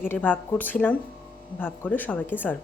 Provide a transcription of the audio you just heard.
কেটে ভাগ করছিলাম, ভাগ করে সবাইকে সার্ভ।